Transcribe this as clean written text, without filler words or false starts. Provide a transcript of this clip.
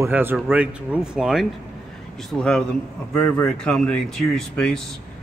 It has a raked roof line. You still have a very, very accommodating interior space.